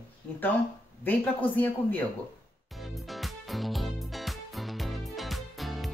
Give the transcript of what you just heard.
Então, vem pra cozinha comigo.